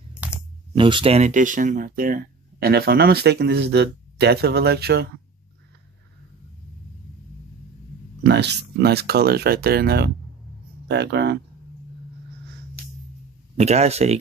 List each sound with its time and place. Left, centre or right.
0.2 s coin: centre
0.7 s speech: centre; by 5.0 s right
8.2 s speech: right
13.6 s speech: right